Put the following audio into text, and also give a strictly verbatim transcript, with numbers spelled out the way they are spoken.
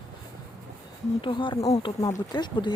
Ну, то гарно. О, тут, мабуть, теж буде.